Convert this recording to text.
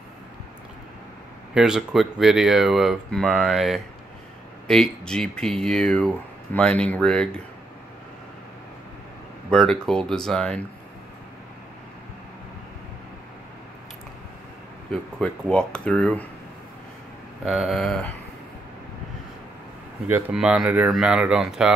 Here's a quick video of my 8 GPU mining rig vertical design. Do a quick walkthrough. We got the monitor mounted on top.